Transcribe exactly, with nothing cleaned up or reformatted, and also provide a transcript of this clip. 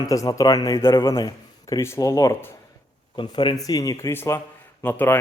З натуральної деревини. Крісло Лорд. Конференційні крісла в натуральній.